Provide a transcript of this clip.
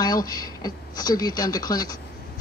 And distribute them to clinics.